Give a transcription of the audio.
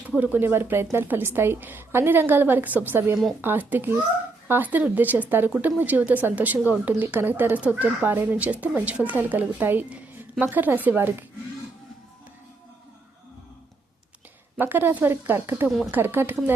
కోరుకునే వారి ప్రయత్నాలు ఫలిస్తాయి. అన్ని రంగాల వారికి శుభ సమయము. ఆస్తిని వృద్ధి చేస్తారు. కుటుంబ జీవితం సంతోషంగా ఉంటుంది. కనకధార స్తోత్రం పారాయణం చేస్తే మంచి ఫలితాలు కలుగుతాయి. మకర రాశి వారికి కర్కాటకం.